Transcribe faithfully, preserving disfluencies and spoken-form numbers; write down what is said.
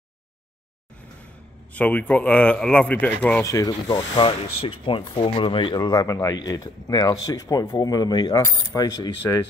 So we've got a, a lovely bit of glass here that we've got to cut. It's six point four millimeter laminated. Now six point four millimeter basically says